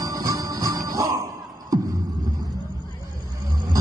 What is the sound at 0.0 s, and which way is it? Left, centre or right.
Music, right.